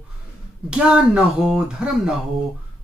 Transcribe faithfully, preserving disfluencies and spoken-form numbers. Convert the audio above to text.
ज्ञान न हो, धर्म न हो।